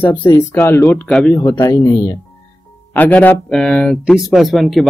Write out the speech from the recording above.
हिसाब से इसका लोड कभी होता ही नहीं है। अगर आप 30-55 की।